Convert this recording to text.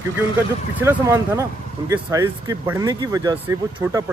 क्योंकि उनका जो पिछला सामान था ना, उनके साइज के बढ़ने की वजह से वो छोटा पड़।